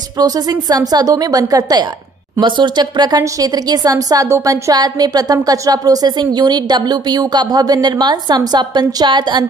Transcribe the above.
Processing samosa 2 में बनकर तैयार। मसूरचक प्रखंड क्षेत्र के समसा 2 पंचायत में प्रथम कचरा processing unit WPU का भव्य निर्माण समसा पंचायत।